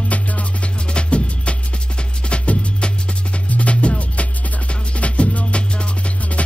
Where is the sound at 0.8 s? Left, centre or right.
Left.